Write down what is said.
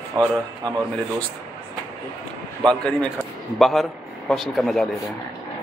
और हम और मेरे दोस्त बालकनी में बाहर हॉस्टल का मज़ा ले रहे हैं।